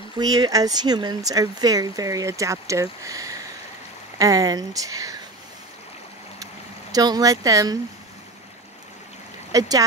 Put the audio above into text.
We as humans are very, very adaptive, and don't let them adapt.